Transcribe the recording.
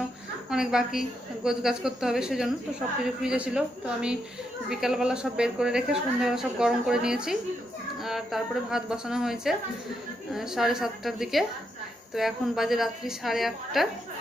অনেক বাকি গোছ গাছ করতে হবে সেজন্য। তো সব কিছু ফ্রিজে ছিল, তো আমি বিকালবেলা সব বের করে রেখে সন্ধ্যাবেলা সব গরম করে নিয়েছি। আর তারপরে ভাত বসানো হয়েছে 7:30টার দিকে। তো এখন বাজে রাত্রি 8:30।